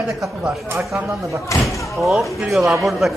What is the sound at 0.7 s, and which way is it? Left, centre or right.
Speech, right.